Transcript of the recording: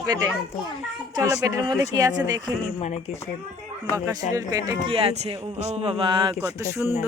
পেটে। চলো পেটের মধ্যে কি আছে দেখিনি। মানে কিছু বাকাসুরের পেটে কি আছে? ও বাবা, কত সুন্দর।